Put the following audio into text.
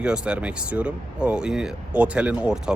Göstermek istiyorum. O otelin ortamı.